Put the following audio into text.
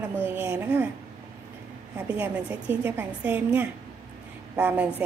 Là 10.000 đó các bạn. Bây giờ mình sẽ chiên cho bạn xem nha. Và mình sẽ